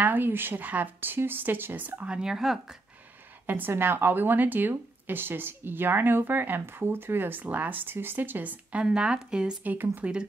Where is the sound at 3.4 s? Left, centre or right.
Right; by 9.5 s centre.